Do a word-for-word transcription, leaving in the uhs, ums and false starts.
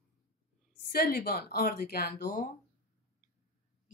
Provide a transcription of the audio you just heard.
سه لیوان آرد گندم.